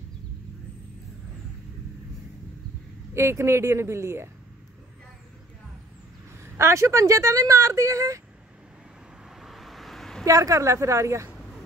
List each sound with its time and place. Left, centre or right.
3.2 s speech: right
6.4 s speech: right
9.4 s vehicle: centre
10.2 s speech: right